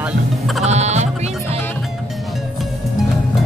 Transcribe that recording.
Ali. Wow, Prince Ali.